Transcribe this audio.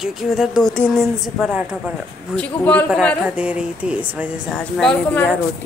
क्योंकि उधर 2-3 दिन से पराठा पर पूरी पराठा दे रही थी, इस वजह से आज मैंने दिया रोटी।